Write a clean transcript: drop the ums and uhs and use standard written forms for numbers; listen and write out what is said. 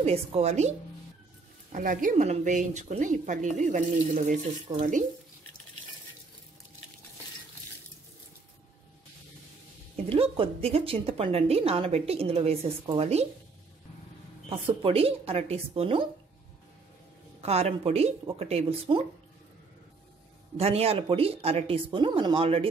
వేసుకోవాలి. అలాగే మనం వేయించుకున్న ఈ పల్లీలు ఇవన్నీ ఇందులో వేసేసుకోవాలి. ఇందులో కొద్దిగా చింతపండు అండి నానబెట్టి ఇందులో వేసేసుకోవాలి. పసుపు పొడి అర టీ స్పూను, కారం పొడి 1 టేబుల్ స్పూన్, ధనియాల పొడి అర టీ స్పూను. మనం ఆల్రెడీ